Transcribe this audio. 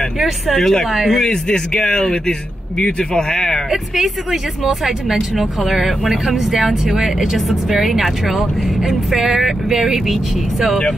You're such a liar. Like, who is this girl with this beautiful hair? It's basically just multi-dimensional color. When it comes down to it, it just looks very natural and very, very beachy. So